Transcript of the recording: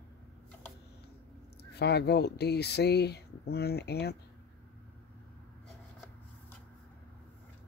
5 volt DC, 1 amp.